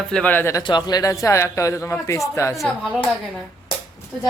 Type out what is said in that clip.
Flavour আছে, একটা chocolate আছে আর একটা হয়তো তোমার পেস্তা আছে। ভালো লাগে না তো।